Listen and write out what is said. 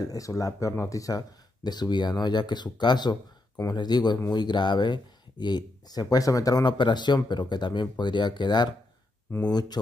Es la peor noticia de su vida, ¿no? Ya que su caso, como les digo, es muy grave y se puede someter a una operación, pero que también podría quedar mucho.